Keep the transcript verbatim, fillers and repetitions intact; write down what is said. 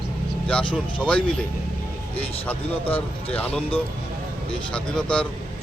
যে আসুন সবাই মিলে এই স্বাধীনতার যে আনন্দ, এই স্বাধীনতার।